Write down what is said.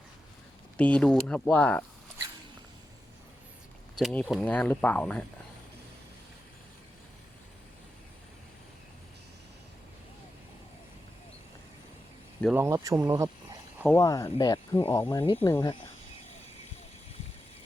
ตีดูนะครับว่า จะมีผลงานหรือเปล่านะฮะ เดี๋ยวลองรับชมดูครับ เพราะว่าแดดเพิ่งออกมานิดนึงฮะ